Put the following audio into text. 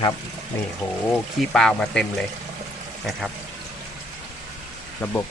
ครับ นี่โหขี้ปลาออกมาเต็มเลย นะครับ ระบบ